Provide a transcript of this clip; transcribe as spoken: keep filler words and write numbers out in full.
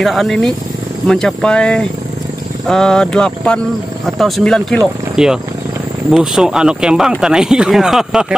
Kiraan ini mencapai uh, delapan atau sembilan kilo. Iya. Busung anu kembang tanah. Iya.